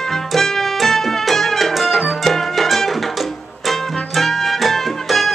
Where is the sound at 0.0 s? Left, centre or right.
Centre.